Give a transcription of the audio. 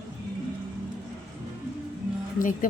দেখতে।